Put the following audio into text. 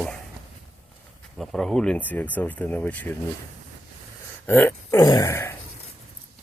На прогулянці, як завжди, на вечірній.